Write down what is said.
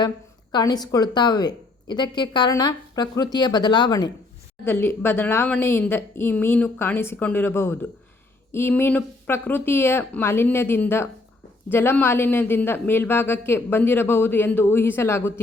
ಕಾಣಿಸಿಕೊಳ್ತಾವೆ. ಇದಕ್ಕೆ ಕಾರಣ ಪ್ರಕೃತಿಯ ಬದಲಾವಣೆ. ಬದಲಾವಣೆಯಿಂದ ಈ ಮೀನು ಕಾಣಿಸಿಕೊಂಡಿರಬಹುದು. ಈ ಮೀನು ಪ್ರಕೃತಿಯ ಮಾಲಿನ್ಯದಿಂದ, ಜಲ ಮಾಲಿನ್ಯದಿಂದ ಮೇಲ್ಭಾಗಕ್ಕೆ ಬಂದಿರಬಹುದು ಎಂದು ಊಹಿಸಲಾಗುತ್ತಿದೆ.